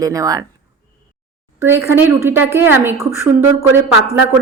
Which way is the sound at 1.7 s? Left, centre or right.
Centre.